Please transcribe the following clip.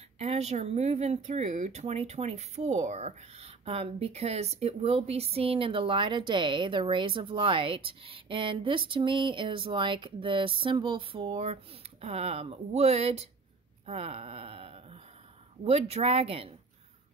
As you're moving through 2024, because it will be seen in the light of day, the rays of light. And this to me is like the symbol for wood dragon.